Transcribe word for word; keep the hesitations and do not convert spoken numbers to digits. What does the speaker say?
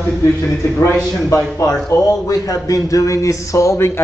Substitution, integration by parts. All we have been doing is solving.